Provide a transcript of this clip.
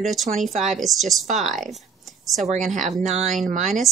Root of 25 is just 5. So we're going to have 9 minus